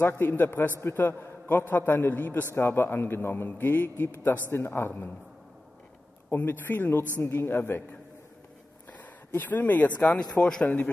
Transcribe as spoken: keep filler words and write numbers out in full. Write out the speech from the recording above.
Sagte ihm der Presbyter, Gott hat deine Liebesgabe angenommen, geh, gib das den Armen. Und mit viel Nutzen ging er weg. Ich will mir jetzt gar nicht vorstellen, liebe